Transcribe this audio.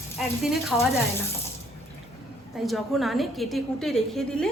একদিনে খাওয়া যায় না, তাই যখন আনে কেটে কুটে রেখে দিলে।